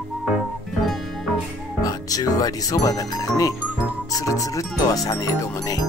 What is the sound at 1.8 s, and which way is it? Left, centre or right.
Speech, centre.